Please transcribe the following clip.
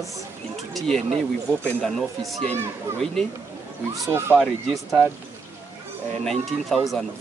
Into TNA, we've opened an office here in Mukurweini. We've so far registered 19,000.